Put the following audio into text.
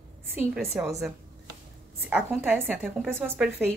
Sim, preciosa. Acontecem até com pessoas perfeitas.